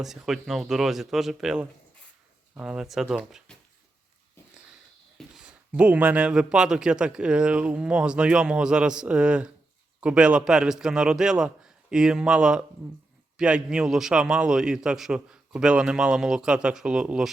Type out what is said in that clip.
Хоч вона в дорозі теж пила, але це добре. Був у мене випадок, я так у мого знайомого зараз кобила первістка народила і мала 5 днів лоша мало, і так що кобила не мала молока, так що лоша.